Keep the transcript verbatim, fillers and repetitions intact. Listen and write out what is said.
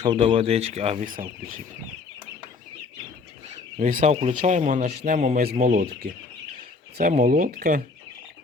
До водички, а віса включити. Віса включаємо, почнемо ми з молотки. Це молотка.